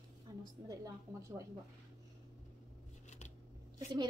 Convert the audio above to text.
Ano, madali lang ako maghiwa-hiwa. Kasi mahirap.